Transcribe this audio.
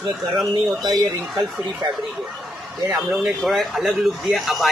इसमें गर्म नहीं होता, ये wrinkle free fabric है। ये हम लोग ने थोड़ा अलग लुक दिया।